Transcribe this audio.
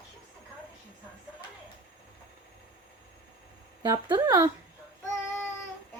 Yaptın mı?